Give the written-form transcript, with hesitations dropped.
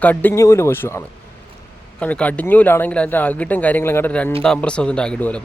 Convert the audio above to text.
കടിഞ്ഞൂല് പശുവാണ്. കാരണം കടിഞ്ഞൂലാണെങ്കിൽ അതിന്റെ അകിട്ടും കാര്യങ്ങളും കണ്ട് രണ്ടാം പ്രസവത്തിന്റെ അകിട് പോലെ.